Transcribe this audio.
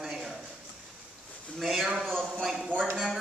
Mayor. The mayor will appoint board members.